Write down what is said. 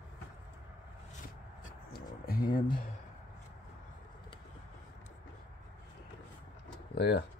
My hand. So yeah.